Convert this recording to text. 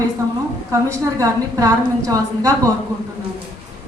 సమావేశమును commissioner గారిని ప్రారంభించవలసిందిగా కోరుకుంటున్నాను.